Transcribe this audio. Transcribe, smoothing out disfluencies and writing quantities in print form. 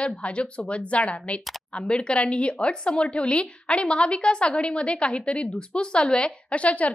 भाजपसोबत जाणार नाहीत. आंबेडकरांनी ही अट समोर ठेवली आणि महाविकास आघाडीमध्ये काहीतरी धुसफूस चालू आहे अशा चर्चा.